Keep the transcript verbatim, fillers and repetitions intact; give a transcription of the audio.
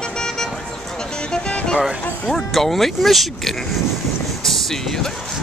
Alright, we're going Lake Michigan. See you there.